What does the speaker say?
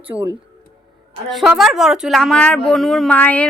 চুল, সবার বড় চুল, আমার বনুর, মায়ের।